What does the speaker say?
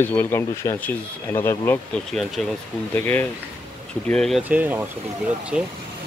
Welcome to Shriyanshi's another blog. তো শ্রেয়াংশী এখন school থেকে ছুটি হয়ে গেছে, আমার সাথে বেরোচ্ছে।